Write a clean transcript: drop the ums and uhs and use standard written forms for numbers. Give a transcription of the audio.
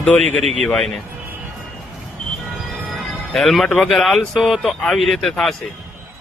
દોરી કરી ગઈ ભાઈને. હેલ્મેટ વગર હાલશો તો આવી રીતે થશે.